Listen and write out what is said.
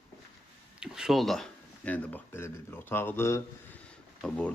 Solda yenə də bax belə bir otaqdır. Və burada.